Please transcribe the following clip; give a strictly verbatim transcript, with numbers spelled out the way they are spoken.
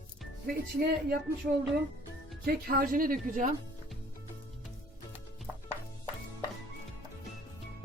Ve içine yapmış olduğum kek harcını dökeceğim.